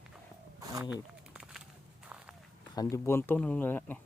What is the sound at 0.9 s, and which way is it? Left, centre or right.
Walk, centre.